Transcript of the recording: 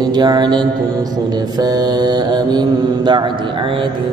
جعلكم خلفاء من بعد عاد.